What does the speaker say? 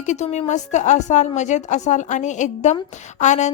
की तुम्ही मस्त असाल, मजेत असाल आणि एकदम आनंद.